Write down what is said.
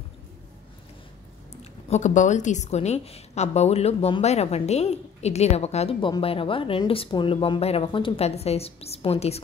ఒక బౌల్ తీసుకొని ఆ బౌల్లో బొంబాయి రవ్వ అండి, ఇడ్లీ రవ్వ కాదు, బొంబాయి రవ్వ 2 స్పూన్లు బొంబాయి రవ్వ, కొంచెం పెద్ద సైజ్ స్పూన్ తీసుకొని.